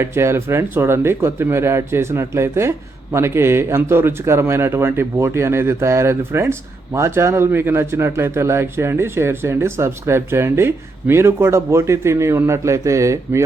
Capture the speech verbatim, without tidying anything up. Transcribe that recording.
చేయాలి ఫ్రెండ్స్. చూడండి, కొత్తిమీర యాడ్ చేసినట్లయితే మనకి ఎంతో రుచికరమైనటువంటి బోటి అనేది తయారైంది ఫ్రెండ్స్. మా ఛానల్ మీకు నచ్చినట్లయితే లైక్ చేయండి, షేర్ చేయండి, సబ్స్క్రైబ్ చేయండి. మీరు కూడా బోటి తిని ఉన్నట్లయితే మీ.